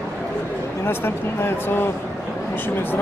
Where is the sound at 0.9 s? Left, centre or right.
Left.